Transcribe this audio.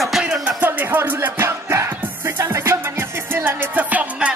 पहिरनमा चल्नेहरूलाई भन्दा शैतानलाई सम्मान या त्यसैलाई नै छ सम्मान।